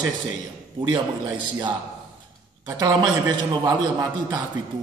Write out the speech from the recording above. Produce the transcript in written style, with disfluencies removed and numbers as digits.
Mōsese ia, pulia mo ʻIlaisiā. Kae talamai he veesi hono 8 ʻia Mātiu 17,